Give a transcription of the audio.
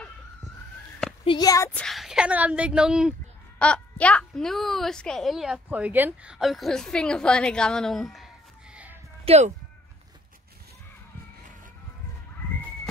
Ja, tak. Han ramte ikke nogen. Og ja, nu skal Elliot prøve igen, og vi krydser fingre for, at han ikke rammer nogen. Go!